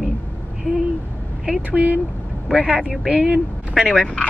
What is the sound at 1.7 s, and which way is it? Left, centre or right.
Speech, right.